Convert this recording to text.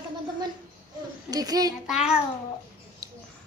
Teman-teman. Kiki. Nggak tahu.